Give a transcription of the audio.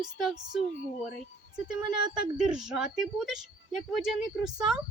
Став суворий. Це ти мене отак держати будеш, як водяник русалку?